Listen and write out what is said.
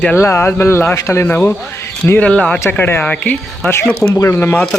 ಇದೆಲ್ಲ ಆದಮೇಲೆ ಲಾಸ್ಟಲ್ಲಿ ನಾವು ನೀರೆಲ್ಲ ಆಚೆ ಕಡೆ ಹಾಕಿ ಅರಿಶಿನ ಕೊಂಬುಗಳನ್ನ ಮಾತ್ರ.